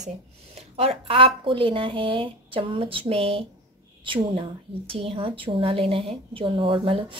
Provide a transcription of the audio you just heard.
और आपको लेना है चम्मच में चूना। जी हाँ, चूना लेना है, जो नॉर्मल।